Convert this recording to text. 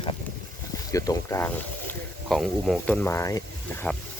ครับ อยู่ตรงกลาง ของอุโมงค์ต้นไม้นะครับ